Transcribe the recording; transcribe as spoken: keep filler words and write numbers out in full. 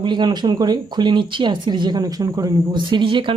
Connection করে খুলে নিচ্ছি আর সিরিজে কানেকশন করে নিব। সিরিজে।